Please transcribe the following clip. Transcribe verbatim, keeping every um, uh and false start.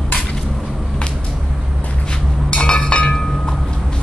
(no speech)